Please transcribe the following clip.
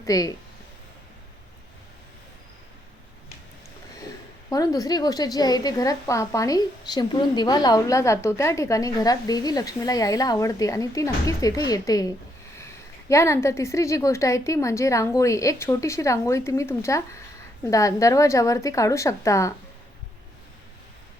म्हणून दुसरी गोष्ट जी आहे ते घरात पाणी शिंपडून दिवा लावला जातो, त्या ठिकाणी घरात देवी लक्ष्मीला यायला आवडते आणि ती नक्कीच तेथे येते. यानंतर तिसरी जी गोष्ट आहे ती म्हणजे रांगोळी. एक छोटीशी रांगोळी तुम्ही तुमच्या दरवाजावरती काढू शकता.